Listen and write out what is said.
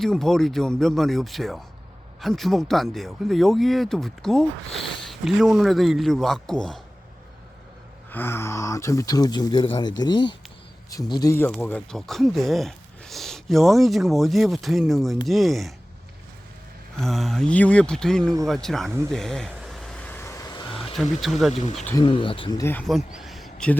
지금 벌이 좀 몇 마리 없어요. 한 주먹도 안 돼요. 근데 여기에도 붙고 일로 오는 애들 일로 왔고, 아, 저 밑으로 지금 내려간 애들이 지금 무대기가 거기가 더 큰데 여왕이 지금 어디에 붙어 있는 건지, 아, 이후에 붙어 있는 것 같지는 않은데, 아, 저 밑으로 다 지금 붙어 있는 것 같은데 한번 제대로.